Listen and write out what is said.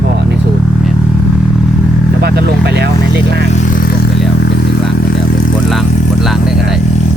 พ่อในสูตร แม่น แต่ว่าก็ลงไปแล้วในเลขล่าง ลงไปแล้วเป็นเลขล่างไปแล้วเป็นบนล่างบนล่างได้ก็ได้